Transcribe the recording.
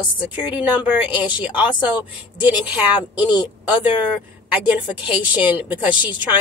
Security number, and she also didn't have any other identification because she's trying